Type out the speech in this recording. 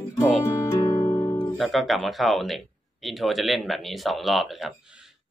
6แล้วก็กลับมาเข้า1 intro จะเล่นแบบนี้2รอบนะครับ